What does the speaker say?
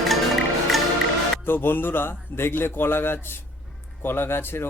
তো বন্ধুরা দেখলে কলা গাছের।